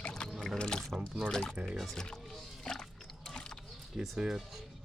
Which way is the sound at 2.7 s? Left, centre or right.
Centre.